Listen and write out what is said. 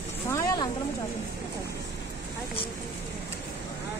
Kanga ya lang.